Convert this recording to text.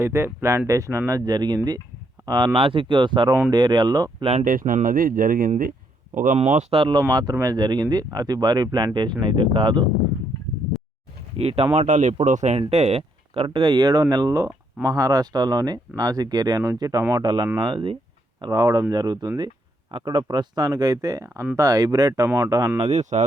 అయితే ప్లాంటేషన్ అన్నది జరిగింది. నాసిక్ సరౌండ్ ఏరియాల్లో ప్లాంటేషన్ అన్నది జరిగింది. ఒక మోస్తారులో మాత్రమే జరిగింది, అతి భారీ ప్లాంటేషన్ అయితే కాదు. ఈ టమాటాలు ఎప్పుడు వస్తాయంటే కరెక్ట్గా 7వ నెలలో మహారాష్ట్రలోని నాసిక్ ఏరియా నుంచి టమాటాలు అన్నది రావడం జరుగుతుంది. అక్కడ ప్రస్తుతానికైతే అంతా హైబ్రిడ్ టమాటా అన్నది సాగు.